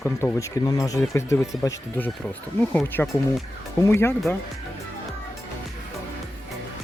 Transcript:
Окантовочки, ну вона вже якось дивиться, бачите, дуже просто. Ну, хоча кому як, да?